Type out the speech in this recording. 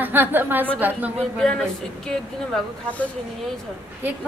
मासु भात नमन बिहान केक दिनु भएको खाएको छैन, यहीँ छ। केक।